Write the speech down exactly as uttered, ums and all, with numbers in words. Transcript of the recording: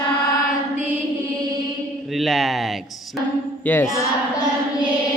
Relax. Yes.